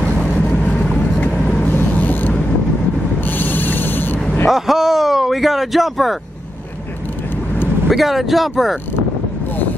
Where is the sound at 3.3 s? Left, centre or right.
Left.